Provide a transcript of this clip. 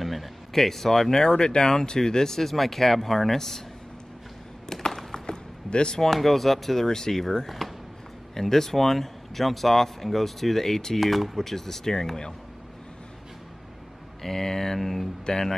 A minute. Okay, so I've narrowed it down to this is my cab harness. This one goes up to the receiver, and this one jumps off and goes to the ATU, which is the steering wheel. And then I